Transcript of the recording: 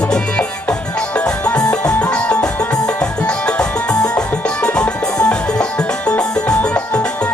(no speech)